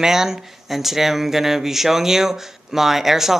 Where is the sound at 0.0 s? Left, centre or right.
Centre.